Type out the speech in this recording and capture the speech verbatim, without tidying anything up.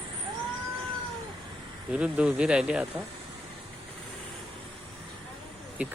विरुद्ध उभी राहिली आता.